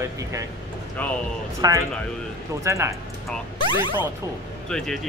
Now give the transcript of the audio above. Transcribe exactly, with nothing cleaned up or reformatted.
P K，然后赌珍奶是不是？赌珍奶。好， Z four two 最接近。